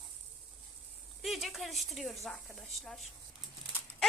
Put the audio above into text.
İyice karıştırıyoruz arkadaşlar.